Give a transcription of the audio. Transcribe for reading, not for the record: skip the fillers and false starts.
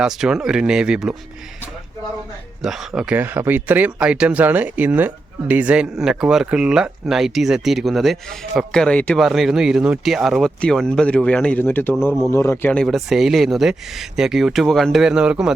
Last one ഒരു navy blue. Okay, അപ്പോൾ ഇത്രയും ഐറ്റംസാണ് ഇന്ന് ഡിസൈൻ നെക്ക് വർക്കുള്ള നൈറ്റീസ് എത്തിയിരിക്കുന്നത്. ഒക്കെ റേറ്റ് പറഞ്ഞിരുന്നു 269 രൂപയാണ്. 290, 300-നൊക്കെയാണ് ഇവിടെ സെയിൽ ചെയ്യുന്നത്. നിങ്ങൾക്ക് യൂട്യൂബ് കണ്ടുവരുന്നവർക്കും.